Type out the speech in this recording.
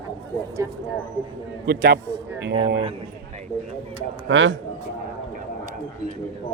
กุดจับอ๋อ ฮะ